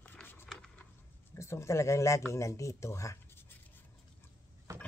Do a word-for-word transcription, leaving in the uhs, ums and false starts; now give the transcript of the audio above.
Gusto mo talagang laging nandito, ha?